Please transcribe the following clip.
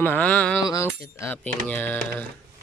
Ang set-upping niya.